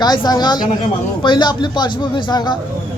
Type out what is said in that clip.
काय सांगाल? पहिले आपली पार्श्वभूमी सांगा.